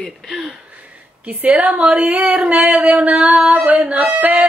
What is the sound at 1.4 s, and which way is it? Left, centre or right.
Singing, right.